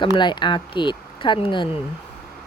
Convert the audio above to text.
กำไลอาเกตคาดเงิน